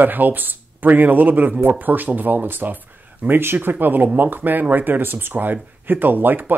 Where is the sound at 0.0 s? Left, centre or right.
Right.